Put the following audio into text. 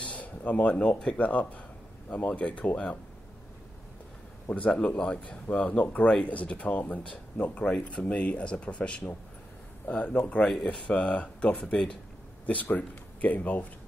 I might not pick that up. I might get caught out. What does that look like? Well, not great as a department, not great for me as a professional, not great if, God forbid, this group get involved.